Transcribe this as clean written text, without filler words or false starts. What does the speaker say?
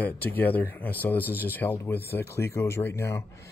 Together. So this is just held with Clecos right now.